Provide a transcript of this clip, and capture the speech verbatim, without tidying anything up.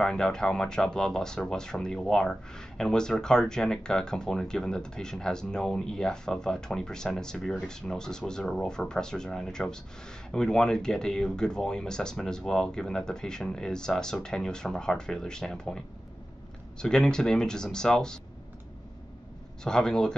Find out how much uh, blood loss there was from the O R, and was there a cardiogenic uh, component given that the patient has known E F of uh, twenty percent and severe aortic stenosis? Was there a role for pressors or inotropes? And we'd want to get a good volume assessment as well, given that the patient is uh, so tenuous from a heart failure standpoint. So getting to the images themselves. So having a look